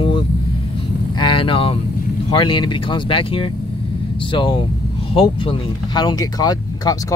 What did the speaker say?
And hardly anybody comes back here. So hopefully I don't get caught, cops caught.